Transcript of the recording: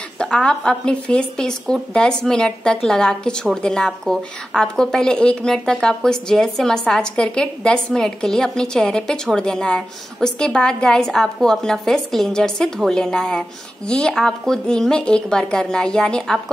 तो आप अपने फेस पे इसको 10 मिनट तक लगा के छोड़ देना। आपको पहले 1 मिनट तक आपको इस जेल से मसाज करके 10 मिनट के लिए अपने चेहरे पे छोड़ देना है। उसके बाद गाइज आपको अपना फेस क्लींजर से धो लेना है। ये आपको दिन में एक बार करना है, यानी आपको।